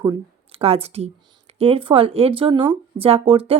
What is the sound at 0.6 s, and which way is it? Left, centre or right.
Speech, right.